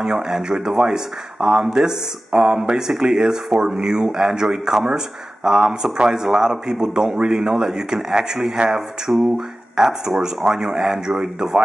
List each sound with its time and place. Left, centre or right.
0.1 s speech: right